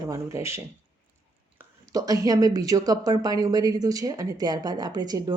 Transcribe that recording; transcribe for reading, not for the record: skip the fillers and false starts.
કરવાનું રહેશે. તો અહીંયા મેં બીજો કપ પણ પાણી ઉમેરી લીધું છે અને ત્યારબાદ આપણે જે